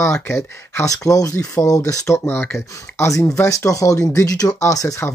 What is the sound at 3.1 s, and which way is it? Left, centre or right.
Speech, left.